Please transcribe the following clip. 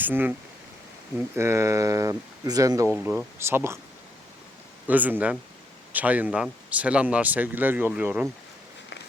Üzerinde olduğu Sabık özünden, çayından selamlar, sevgiler yolluyorum.